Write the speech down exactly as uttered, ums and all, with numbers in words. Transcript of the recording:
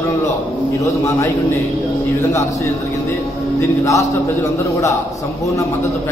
ఈరోజు మా నాయకుడిని ఈ విధంగా అరెస్ట్ చేయడం జరిగింది. దీనికి రాష్ట్ర ప్రజలందరూ కూడా సంపూర్ణ మద్దతు.